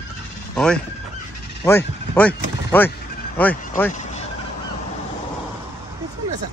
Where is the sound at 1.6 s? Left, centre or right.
Centre.